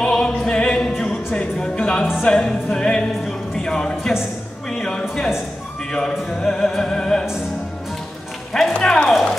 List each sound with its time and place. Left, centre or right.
0.0 s opera: centre
1.3 s music: centre
3.3 s speech: centre
4.6 s music: centre
8.7 s a sound: centre